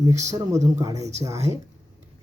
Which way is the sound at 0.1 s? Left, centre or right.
Right.